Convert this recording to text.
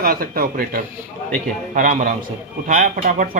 लगा सकता है ऑपरेटर। देखिए आराम आराम से उठाया फटाफट।